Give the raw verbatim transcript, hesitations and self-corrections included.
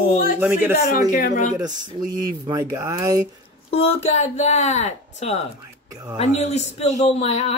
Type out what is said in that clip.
Let me get a sleeve. Let me get a sleeve, my guy. Look at that. Oh my god. I nearly spilled all my